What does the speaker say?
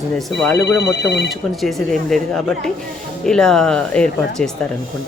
Business. వాళ్ళు కూడా మొత్తం ఉంచుకొని చేసేది ఏం లేదు కాబట్టి ఇలా ఏర్పాటు చేస్తారనుకుంటా.